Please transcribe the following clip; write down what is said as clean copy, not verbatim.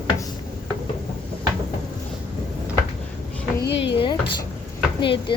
Şöyle. Neydi?